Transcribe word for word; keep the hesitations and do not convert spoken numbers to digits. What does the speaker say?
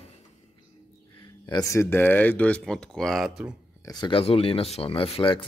S dez dois ponto quatro, essa gasolina só, não é flex.